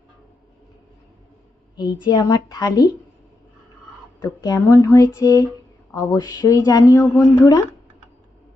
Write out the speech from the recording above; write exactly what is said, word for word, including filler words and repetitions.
এই যে আমার থালি, তো কেমন হয়েছে অবশ্যই জানিও বন্ধুরা।